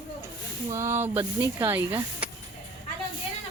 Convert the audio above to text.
Wow, ಬದ್ನಿಕಾಯಿಗ.